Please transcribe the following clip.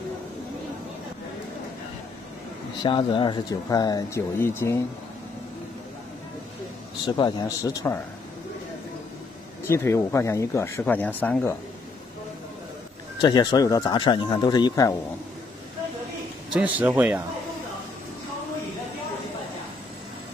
虾子29.9块一斤，10块钱10串儿。鸡腿5块钱一个，10块钱3个。这些所有的杂菜，你看都是1块5，真实惠呀！